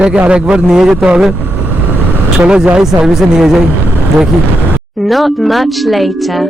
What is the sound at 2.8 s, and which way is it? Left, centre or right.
Speech, centre.